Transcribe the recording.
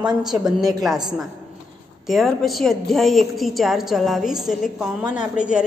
છે બંને ક્લાસમાં. ત્યાર પછી અધ્યાય 1થી 4 ચલાવીશ, એટલે કોમન આપણે જ્યારે.